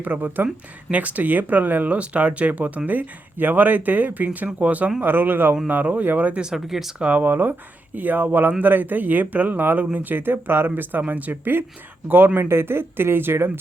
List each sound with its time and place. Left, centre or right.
0.0 s speech: right
4.9 s speech: right
6.4 s speech: centre
7.0 s speech: right
11.0 s speech: right